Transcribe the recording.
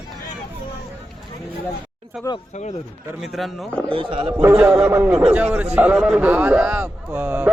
सगळं सगळं धरून. तर मित्रांनो, पुढच्या वर्षी गावाला.